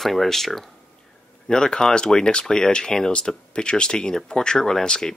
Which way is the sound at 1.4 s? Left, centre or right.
Centre.